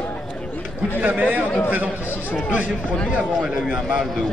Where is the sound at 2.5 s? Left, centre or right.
Right.